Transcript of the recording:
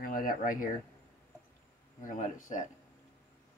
We're going to let that right here. We're going to let it set.